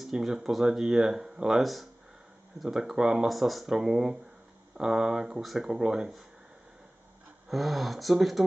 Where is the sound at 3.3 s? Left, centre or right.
Centre.